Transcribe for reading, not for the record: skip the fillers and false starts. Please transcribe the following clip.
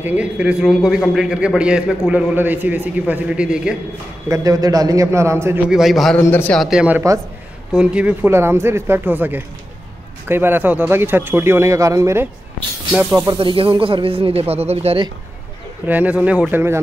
रखेंगे। फिर इस रूम को भी कंप्लीट करके बढ़िया इसमें कूलर वूलर AC वेसी की फैसिलिटी देके गद्दे वद्दे डालेंगे अपना आराम से। जो भी भाई बाहर अंदर से आते हैं हमारे पास तो उनकी भी फुल आराम से रिस्पेक्ट हो सके। कई बार ऐसा होता था कि छत छोटी होने के कारण मैं प्रॉपर तरीके से उनको सर्विस नहीं दे पाता था, बेचारे रहने सोने होटल में जाना।